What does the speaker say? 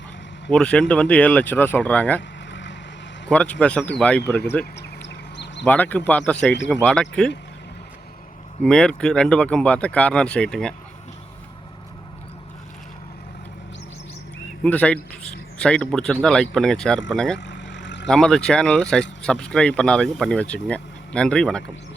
ஒரு சென்ட் வந்து 7 லட்ச ரூபா சொல்கிறாங்க. குறைச்சி பேசுகிறதுக்கு வாய்ப்பு இருக்குது. வடக்கு பார்த்த சைட்டுங்க. வடக்கு மேற்கு ரெண்டு பக்கம் பார்த்த கார்னர் சைட்டுங்க. இந்த சைட்டு பிடிச்சிருந்தா லைக் பண்ணுங்கள், ஷேர் பண்ணுங்கள். நமது சேனலை சப்ஸ்கிரைப் பண்ணாதவங்க பண்ணி வச்சுக்கோங்க. நன்றி, வணக்கம்.